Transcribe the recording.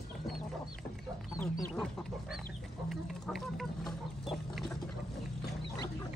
(no speech)